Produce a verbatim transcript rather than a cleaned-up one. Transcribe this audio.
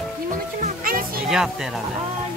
Limonu kim attı? Ege attı herhalde.